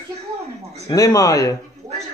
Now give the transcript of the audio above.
Стекла немає. Немає.